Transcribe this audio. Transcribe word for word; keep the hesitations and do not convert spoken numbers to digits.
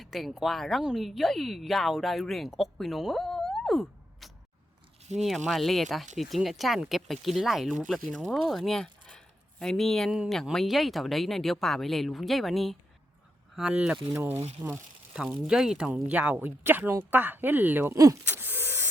แตงกวารังนี่เย้ยยาวได้แรงอกพี่น้องเออ เนี่ยมาเลตอะที่จริงอะฉันเก็บไปกินหลายลูกแล้วพี่น้องเออเนี่ย ไอ้เนียนอย่างไม่เย้ยเท่าใดนะเดี๋ยวป่าไปเลยลูกเย้ยวันนี้ หันละพี่น้องมอถังเย้ยถังยาวจ้ะลงกะเห็นเลยว่าอื้อ